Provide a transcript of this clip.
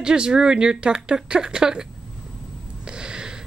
Just ruined your tuck, tuck, tuck, tuck.